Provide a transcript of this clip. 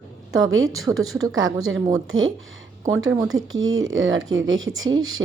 তবে ছোট ছোট কাগজের মধ্যে কোনটার মধ্যে কি আর কি রেখেছি।